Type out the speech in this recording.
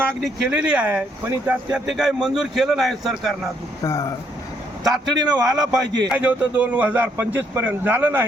मागणी केलेली आहे, पण त्यात ते काही मंजूर केलं नाही सरकारनं अजून. तातडीनं व्हायला पाहिजे. पाहिजे होतं 2025 पर्यंत, झालं नाही.